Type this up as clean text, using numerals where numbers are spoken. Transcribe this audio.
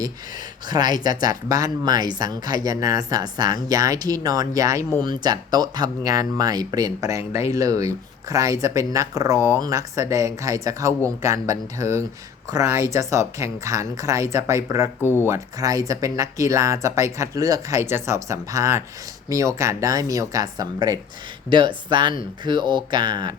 ใครจะจัดบ้านใหม่สังคายนาสะสางย้ายที่นอนย้ายมุมจัดโต๊ะทำงานใหม่เปลี่ยนแปลงได้เลย ใครจะเป็นนักร้องนักแสดงใครจะเข้าวงการบันเทิง ใครจะสอบแข่งขัน ใครจะไปประกวด ใครจะเป็นนักกีฬาจะไปคัดเลือก ใครจะสอบสัมภาษณ์ มีโอกาสได้มีโอกาสสำเร็จ The Sun คือโอกาส